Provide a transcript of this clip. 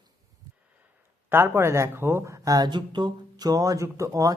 তারপরে দেখো যুক্ত চ যুক্ত অ।